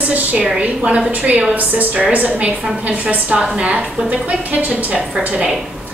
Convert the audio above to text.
This is Sherry, one of the trio of sisters at MadeFromPinterest.net, with a quick kitchen tip for today.